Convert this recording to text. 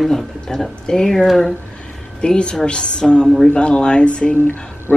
I'm going to put that up there. These are some revitalizing.